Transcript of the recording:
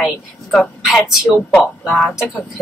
係個 pad 超薄啦，即係佢其